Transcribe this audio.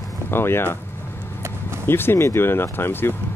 Oh yeah. You've seen me do it enough times. You.